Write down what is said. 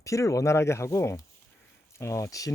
피를 원활하게 하고.